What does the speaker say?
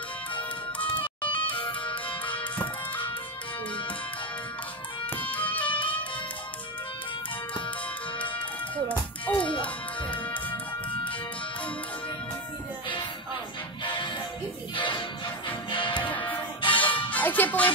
Hold on. Oh! Can we get Goofy to, I can't believe.